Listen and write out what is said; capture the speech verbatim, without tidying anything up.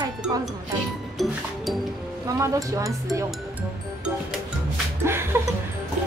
袋子，不知道是什么袋子，妈妈都喜欢使用的。